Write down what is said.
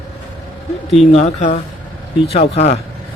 ဒီ5ခါဒီ6ခါ။